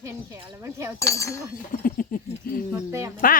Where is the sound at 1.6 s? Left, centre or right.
Left.